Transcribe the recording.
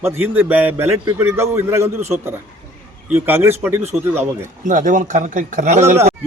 ಮತ್ತು ಹಿಂದೆ ballot paper ಇದ್ದಾಗ ಇಂದಿರಾ ಗಾಂಧಿನೂ ಸೋತಾರ, ಈ ಕಾಂಗ್ರೆಸ್ ಪಾರ್ಟಿನೂ ಸೋತಿದ್ದು ಅವಾಗ. ಅಂದ್ರೆ ಅದೇ ಒಂದು ಕಾರಣಕ್ಕಾಗಿ ಕರ್ನಾಟಕದಲ್ಲಿ.